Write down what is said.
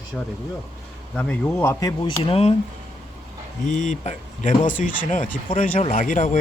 주셔야 되고요. 그 다음에 요 앞에 보시는 이 레버 스위치는 디퍼렌셜 락이라고